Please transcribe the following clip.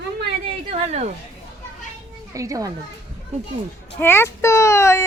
এইটা ভালো, এইটা ভালো কুকুর। হ্যাঁ তো।